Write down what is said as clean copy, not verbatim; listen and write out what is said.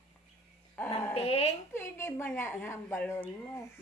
Ma'am Ping? Pwede man na ang hambalon mo.